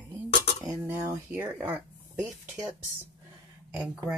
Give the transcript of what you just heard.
And now here are beef tips and